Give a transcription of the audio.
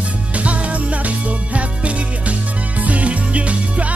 I am not so happy seeing you cry.